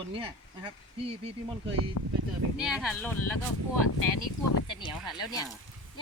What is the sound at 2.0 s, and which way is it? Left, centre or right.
Speech, left.